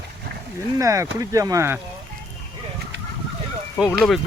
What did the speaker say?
என்ன குளிக்காம? ஓ, உள்ளே போய்.